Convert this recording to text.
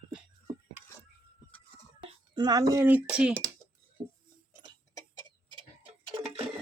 নামিয়ে নিচ্ছি।